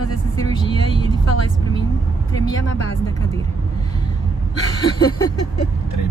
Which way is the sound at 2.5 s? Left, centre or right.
Left.